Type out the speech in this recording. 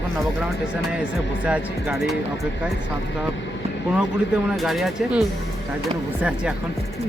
এখন নবগ্রাম স্টেশনে এসে বসে আছি গাড়ি অপেক্ষায়। 7:15-20-তে মনে হয় গাড়ি আছে, তার জন্য বসে আছি এখন।